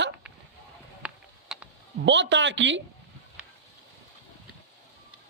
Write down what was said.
Botar aqui.